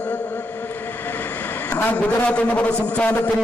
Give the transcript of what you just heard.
ആ ഗുജറാത്ത് എന്ന് പറയുന്ന സംസ്ഥാനത്തിൽ.